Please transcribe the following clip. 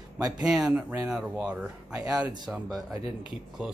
My pan ran out of water. I added some, but I didn't keep close.